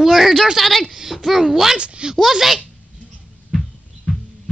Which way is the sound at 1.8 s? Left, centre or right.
Right.